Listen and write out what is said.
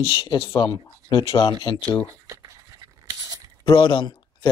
It from neutron into proton.